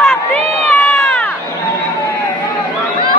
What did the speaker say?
Fria!